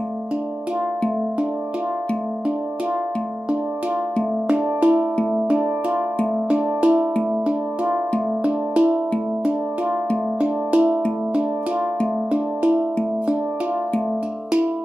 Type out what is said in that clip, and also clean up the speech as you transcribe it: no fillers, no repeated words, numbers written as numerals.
(no speech)